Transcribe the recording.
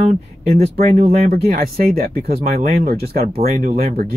In this brand new Lamborghini. I say that because my landlord just got a brand new Lamborghini.